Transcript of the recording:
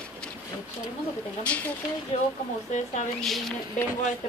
Haremos lo que tengamos que hacer. Yo, como ustedes saben, vengo a este